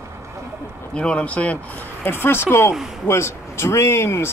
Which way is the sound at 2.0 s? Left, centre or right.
Left.